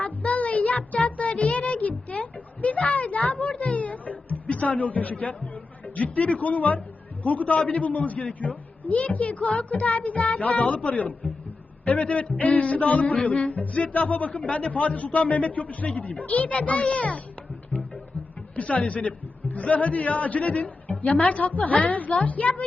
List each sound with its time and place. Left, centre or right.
0.0 s music: left
0.9 s a sound: left
6.0 s a man's voice: left
18.5 s a man's voice: left